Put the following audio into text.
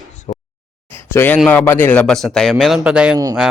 So ayan mga kabady, labas na tayo. Meron pa tayong